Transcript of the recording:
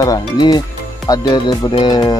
Ni ada daripada.